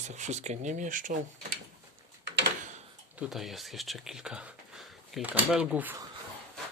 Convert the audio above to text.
Wszystkie nie mieszczą. Tutaj jest jeszcze kilka Belgów.